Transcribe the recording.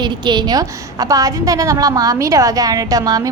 ഇരിക്കേനു. അപ്പോൾ ആദ്യം തന്നെ നമ്മൾ ആ മാമീന്റെ വകയാണ് കേട്ടോ. മാമി.